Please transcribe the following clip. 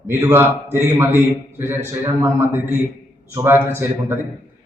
మీదుగా తిరిగి మళ్ళీ శ్రీ హనుమాన్ మందిర్కి శోభాయాత్ర చేరుకుంటుంది.